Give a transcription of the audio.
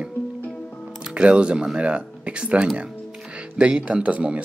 Creados de manera extraña. De allí tantas momias.